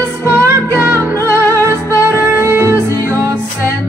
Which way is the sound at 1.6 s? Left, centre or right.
Left.